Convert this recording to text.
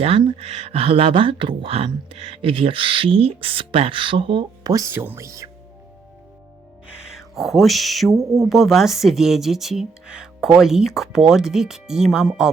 Глава 2, вірші з 1 по 7. Хощу убо вас ведети, колик подвиг имам о